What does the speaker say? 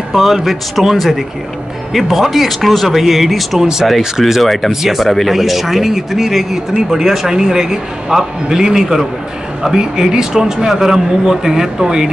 Pearl with stones है, देखिए आप, ये बहुत ही एक्सक्लूसिव है, ये एडी स्टोन्स। सारे एक्सक्लूसिव आइटम्स यहाँ पर अवेलेबल है। शाइनिंग इतनी रहेगी, इतनी बढ़िया शाइनिंग रहेगी, आप बिलीव नहीं करोगे। अभी एडी स्टोन्स में अगर हम मूव होते हैं तो एडी।